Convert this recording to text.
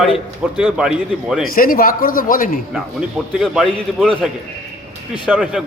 প্রত্যেকের বাড়ি যদি বলেন, সে নি ভাগ করে তো বলেনি। না, উনি প্রত্যেকের বাড়ি যদি বলে থাকেন, সেটা।